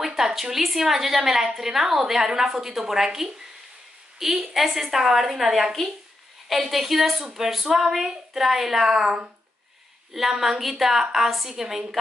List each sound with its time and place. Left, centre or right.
0.0 s a woman's voice: centre
10.3 s a woman's voice: centre